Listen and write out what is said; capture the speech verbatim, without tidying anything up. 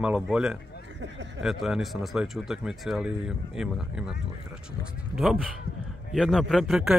Malo bolje. Eto, ja nisam na sledećoj utakmici, ali ima, ima tu igrača dosta. Dobro. Jedna prepreka.